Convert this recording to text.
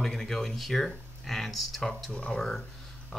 Going to go in here and talk to our